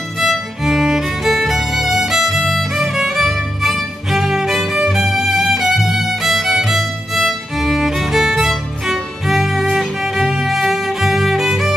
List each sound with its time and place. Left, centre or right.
0.2 s music: centre